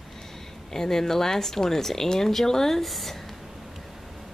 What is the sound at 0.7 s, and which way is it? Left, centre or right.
Speech, centre.